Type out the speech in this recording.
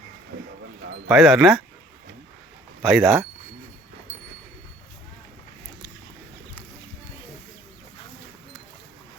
பாயுதா Aruna? பாயுதா?